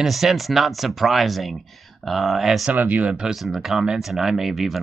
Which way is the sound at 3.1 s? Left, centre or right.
Centre.